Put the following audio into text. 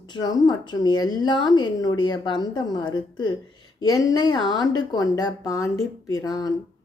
குற்றம் மற்றும் எல்லாம் என்னுடைய பந்தம் அறுத்து என்னை ஆண்டு கொண்ட பாண்டிப்பிரான்.